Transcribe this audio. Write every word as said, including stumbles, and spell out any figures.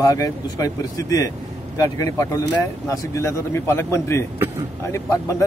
भाग आहे, दुष्काळी परिस्थिती आहे, त्या ठिकाणी पाठवलेला आहे. नाशिक जिल्ह्याचा तर मी पालकमंत्री आहे आणि पाटबंधारे.